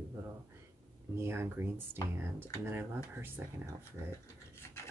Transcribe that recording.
Little neon green stand. And then I love her second outfit.